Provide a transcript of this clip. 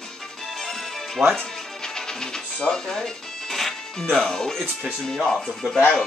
What? You suck at it? No, it's pissing me off. The battle.